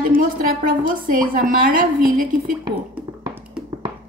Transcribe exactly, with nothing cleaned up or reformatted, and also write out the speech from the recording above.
De mostrar pra vocês a maravilha que ficou.